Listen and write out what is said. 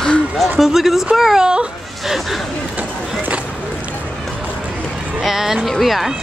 Let's look at the squirrel! And here we are.